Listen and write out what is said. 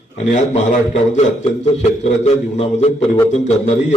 आणि आज महाराष्ट्रामध्ये अत्यंत शेतकऱ्याच्या जीवनामध्ये परिवर्तन करणारी.